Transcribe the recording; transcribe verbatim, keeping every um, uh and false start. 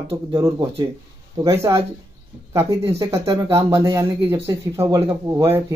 तक जरूर पहुंचे। तो गाइस आज काफ़ी दिन से कतर में काम बंद है, यानी कि जब से FIFA world cup हुआ है।